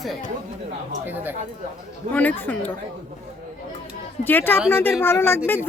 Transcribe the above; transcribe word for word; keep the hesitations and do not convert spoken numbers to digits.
এই যে দেখেন। অনেক সুন্দর। যেটা আপনাদের ভালো লাগবে।